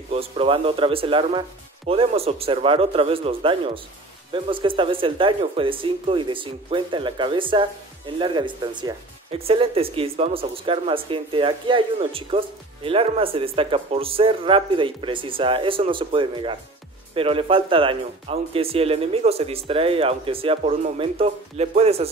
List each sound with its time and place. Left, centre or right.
0.1 s speech: right